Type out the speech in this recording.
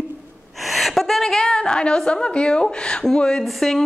But then again, I know some of you would sing